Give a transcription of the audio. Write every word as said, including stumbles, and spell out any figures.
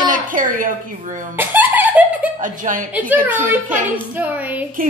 In a karaoke room, a giant Pikachu It's a really funny came, story. Came.